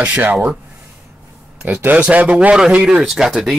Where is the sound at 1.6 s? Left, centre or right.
Right.